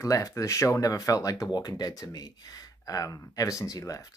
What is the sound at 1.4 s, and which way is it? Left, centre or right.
Speech, left.